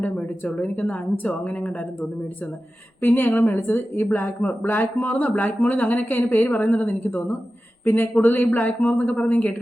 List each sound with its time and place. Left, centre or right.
0.0 s a woman's voice: left